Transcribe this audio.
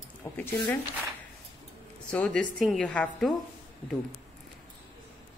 Okay children, so this thing you have to do.